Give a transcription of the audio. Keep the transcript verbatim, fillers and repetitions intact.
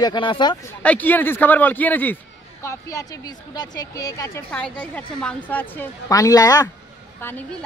এখানে আসা। এই কি এনেছিস খাবার বল, কি এনেছিস? কফি আছে, বিস্কুট আছে, কেক আছে, ফ্রাইড রাইস আছে, মাংস আছে। পানি লায়া? পানি।